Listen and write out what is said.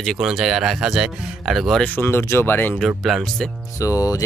যে কোনো জায়গায় রাখা যায়, আর ঘরের সৌন্দর্য বাড়ে ইনডোর প্লান্টসে। সো।